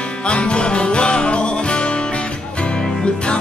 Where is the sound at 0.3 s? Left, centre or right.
Left.